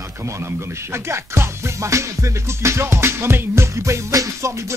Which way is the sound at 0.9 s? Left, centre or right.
Right.